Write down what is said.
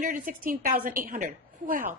116,800. Wow.